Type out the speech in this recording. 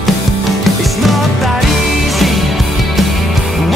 It's not that easy.